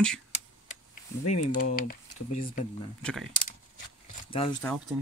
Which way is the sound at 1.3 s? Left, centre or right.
Left.